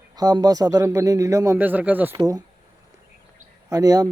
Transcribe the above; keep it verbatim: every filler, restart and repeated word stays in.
हा आंबा साधारणपणे नीलम आंब्यासारखाच असतो आणि या.